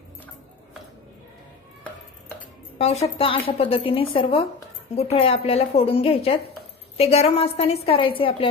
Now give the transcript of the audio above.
पाहू शकता, अशा पद्धतीने सर्व गुठळ्या आपल्याला फोडून घ्यायच्यात. ते गरम असतानाच करायचे आपल्याला.